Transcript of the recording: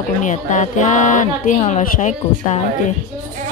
Kuv niam tas thiab niam tij ho los saib kuv tas ces.